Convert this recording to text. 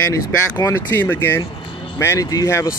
Manny's back on the team again. Manny, do you have a